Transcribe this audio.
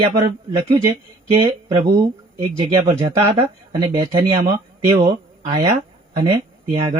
પર લખ્યું છે કે પ્રભુ એક જગ્યા પર જતા હતા અને બેથનિયામાં તેઓ આયા અને ત્યાં આગળ.